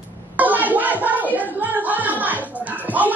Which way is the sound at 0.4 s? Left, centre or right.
Right.